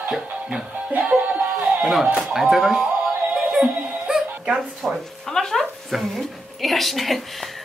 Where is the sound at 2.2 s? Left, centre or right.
Centre.